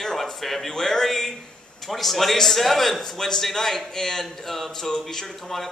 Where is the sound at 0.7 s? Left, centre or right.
Centre.